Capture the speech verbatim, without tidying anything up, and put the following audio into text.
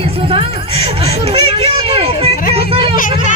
यशोदा, मैं क्या करूं, मैं क्या करूं?